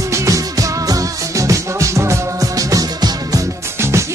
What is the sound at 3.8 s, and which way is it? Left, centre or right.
Music, right.